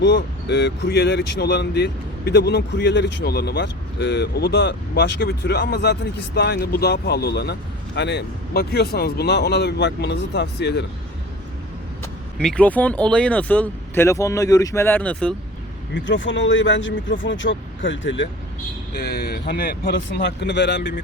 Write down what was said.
Bu kuryeler için olanı değil. Bir de bunun kuryeler için olanı var. O da başka bir türü ama zaten ikisi de aynı. Bu daha pahalı olanı. Hani bakıyorsanız buna, ona da bir bakmanızı tavsiye ederim. Mikrofon olayı nasıl? Telefonla görüşmeler nasıl? Mikrofon olayı, bence mikrofonu çok kaliteli. Hani parasının hakkını veren bir